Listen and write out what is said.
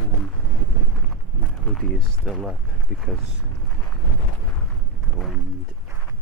My hoodie is still up because the wind.